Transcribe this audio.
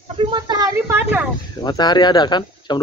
Tapi matahari panas. Matahari ada kan? Jam.